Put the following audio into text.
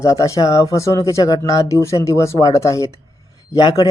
जात अशा फसवणुकीच्या घटना दिवसेंदिवस वाढत आहेत. याकडे.